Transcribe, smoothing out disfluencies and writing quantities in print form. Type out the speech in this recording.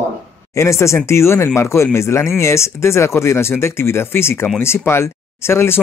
En este sentido, en el marco del Mes de la Niñez, desde la Coordinación de Actividad Física Municipal, se realizó